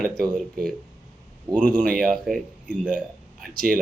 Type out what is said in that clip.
நடத்துவதற்கு உறுதுணையாக இந்த அட்சய.